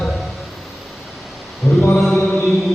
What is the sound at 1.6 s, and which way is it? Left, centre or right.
Mantra, centre.